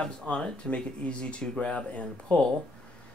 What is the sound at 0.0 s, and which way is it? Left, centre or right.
Speech, centre.